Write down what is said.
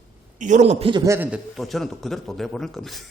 이런 건 편집해야 되는데 또 저는 또 그대로 또 내보낼 겁니다.